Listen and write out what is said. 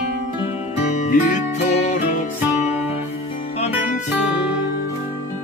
이토록 사랑하면서.